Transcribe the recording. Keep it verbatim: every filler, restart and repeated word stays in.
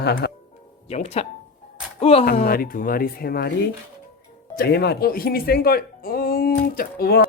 영차. 우와. 한 마리, 두 마리, 세 마리, 네 마리. 어, 힘이 센 걸. 응, 자, 우와.